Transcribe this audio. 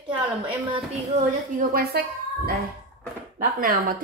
Tiếp theo là một em Tiger nhé, Tiger quay sách. Đây, bác nào mà thích.